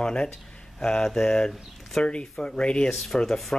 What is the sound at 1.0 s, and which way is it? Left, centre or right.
Speech, centre.